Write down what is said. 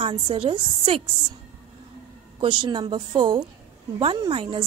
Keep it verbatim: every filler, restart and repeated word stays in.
Answer is six. Question number four. one minus